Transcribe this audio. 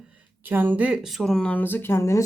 Kendi sorunlarınızı kendiniz